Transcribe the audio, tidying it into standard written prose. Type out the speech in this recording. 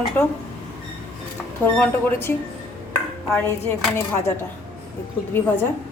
থোর ঘন্ট করেছি। আর এই যে এখানে ভাজাটা, এই খুদরি ভাজা।